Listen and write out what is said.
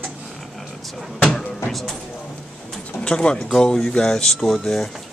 That's a part of the reason. Talk about the goal you guys scored there.